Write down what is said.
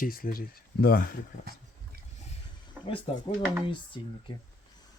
Шість лежить. Да. Прекрасно. Ось так, ось вам і стільники.